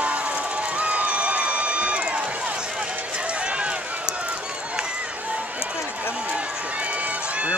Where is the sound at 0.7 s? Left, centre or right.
Right.